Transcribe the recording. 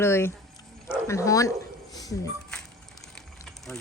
เลย มันฮ้อน